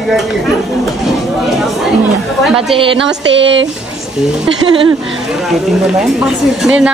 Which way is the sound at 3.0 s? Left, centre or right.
Right.